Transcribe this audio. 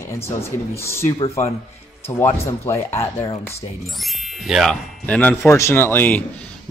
And so it's going to be super fun to watch them play at their own stadium. Yeah, and unfortunately,